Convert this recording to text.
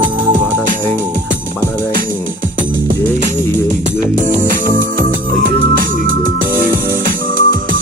Badadeng, badadeng. Yeah.